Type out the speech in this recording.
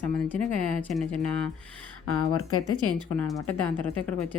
సంబంధించిన చిన్న చిన్న వర్క్ అయితే చేయించుకున్నాను అనమాట. దాని తర్వాత ఇక్కడికి వచ్చేసి.